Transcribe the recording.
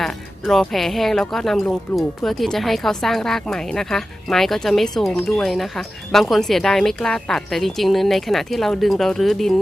รอแผลแห้งแล้วก็นำลงปลูกเพื่อที่จะให้เขาสร้างรากใหม่นะคะ ไม้ก็จะไม่โทรมด้วยนะคะ บางคนเสียดายไม่กล้าตัดแต่จริงๆในขณะที่เราดึงเรารื้อดิน